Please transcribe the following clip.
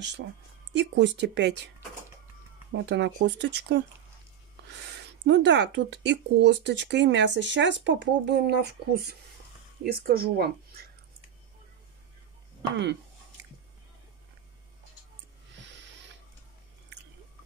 Нашла. И кость опять. Вот она, косточка. Ну да, тут и косточка, и мясо. Сейчас попробуем на вкус. И скажу вам.